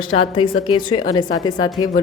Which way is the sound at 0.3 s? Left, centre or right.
Left.